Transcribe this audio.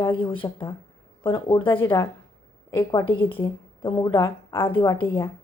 डाळ घेऊ शकता, पण उडदाची डाळ एक वाटी घेतली तर मूग डाळ अर्धी वाटी घ्या.